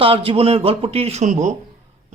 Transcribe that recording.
তার জীবনের গল্পটি শুনব।